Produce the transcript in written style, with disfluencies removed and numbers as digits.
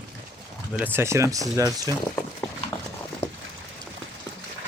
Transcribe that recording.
Belə çəkirəm sizlər üçün.